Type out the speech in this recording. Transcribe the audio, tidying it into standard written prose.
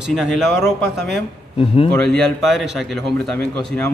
Cocinas y lavarropas también, por el Día del Padre, ya que los hombres también cocinamos.